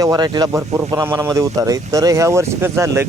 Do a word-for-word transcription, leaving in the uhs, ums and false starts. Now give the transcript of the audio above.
व्हरायटीला भरपूर प्रमाणामध्ये उतार आहे. तर ह्या वर्षी कसं झालं.